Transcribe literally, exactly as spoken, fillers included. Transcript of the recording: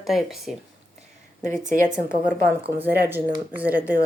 Type-C. Дивіться, я цим павербанком зарядженим зарядила.